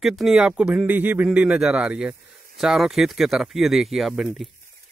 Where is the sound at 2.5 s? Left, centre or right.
Centre.